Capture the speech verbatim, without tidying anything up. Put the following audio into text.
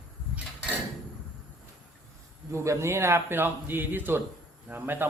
อยู่แบบนี้นะครับพี่น้องดีที่สุดนะไม่ต้อง